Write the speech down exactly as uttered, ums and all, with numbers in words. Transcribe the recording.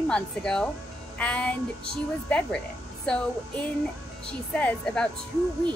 Months ago, and she was bedridden. So in, she says, about two weeks,